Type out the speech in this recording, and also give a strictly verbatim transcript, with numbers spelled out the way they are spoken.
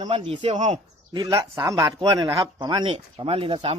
น้ำมันดีเซลเฮาลิตรละสามบาทกว่านี่แหละครับประมาณนี้ประมาณลิตรละสาม